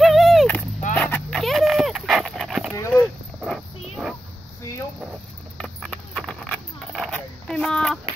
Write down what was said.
Huh? Get it! Seal it? Seal? Seal? Hey, Ma.